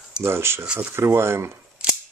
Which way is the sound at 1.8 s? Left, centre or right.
Centre.